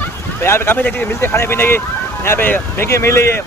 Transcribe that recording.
तो यहाँ पे काफ़ी चीज़ें मिलती है खाने पीने की। यहाँ पे मैगी मिली है।